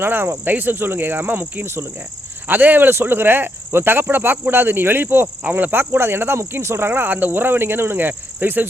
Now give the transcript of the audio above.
தயவு செஞ்சு சொல்லுங்க, எங்கள் அம்மா முக்கியம்னு சொல்லுங்க. அதே வேளை சொல்லுகிற உன் தகப்பனை பார்க்கக்கூடாது, நீ வெளியே போ, அவங்கள பார்க்கக்கூடாது, என்னதான் முக்கியம்னு சொல்கிறாங்கன்னா அந்த உறவை நீங்கள் என்ன பண்ணுங்க, தயவு செஞ்சு.